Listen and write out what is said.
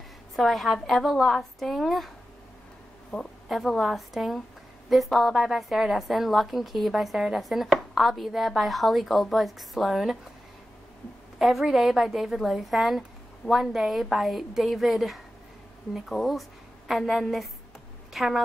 So I have Everlasting, This Lullaby by Sarah Dessen, Lock and Key by Sarah Dessen, I'll Be There by Holly Goldberg Sloan, Every Day by David Levithan, One Day by David Nichols, and then this Camera.